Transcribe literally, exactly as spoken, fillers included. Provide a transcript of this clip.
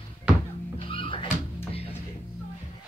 That's okay.